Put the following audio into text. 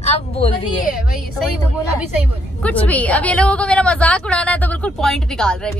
अब बोल रही है। वही सही बोला, अभी सही बोली। कुछ भी, अब ये लोगों को मेरा मजाक उड़ाना है तो बिल्कुल पॉइंट निकाल रहे हैं।